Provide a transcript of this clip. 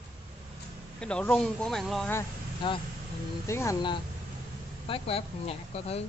Cái độ rung của màn loa ha. Rồi mình tiến hành test qua phần nhạc coi thử.